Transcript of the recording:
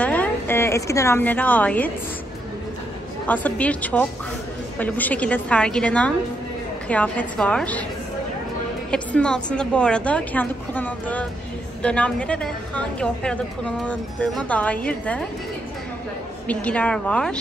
Eski dönemlere ait aslında birçok böyle bu şekilde sergilenen kıyafet var. Hepsinin altında bu arada kendi kullanıldığı dönemlere ve hangi operada kullanıldığına dair de bilgiler var.